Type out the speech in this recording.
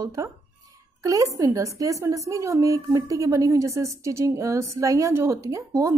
था। Clay spindles, clay spindles में जो हमें एक मिट्टी की बनी हुई जैसे स्टिचिंग सिलाइयाँ जो होती हैं वो।